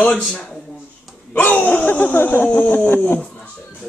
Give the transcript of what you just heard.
Dodge. Oh!